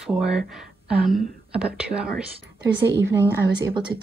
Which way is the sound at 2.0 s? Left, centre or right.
Right.